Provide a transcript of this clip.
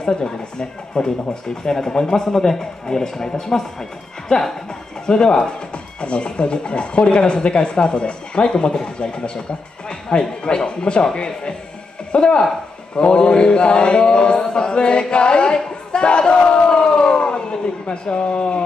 スタジオでですね、交流の方していきたいなと思いますので、よろしくお願いいたします。はい。じゃあ、それではスタジオ交流会の撮影会スタートで、マイク持ってる人じゃあ行きましょうか。はい、行きましょう。それでは交流会の撮影会スタート、始めていきましょう。